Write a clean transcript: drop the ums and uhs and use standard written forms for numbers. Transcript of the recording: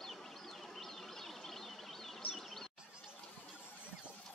(no speech)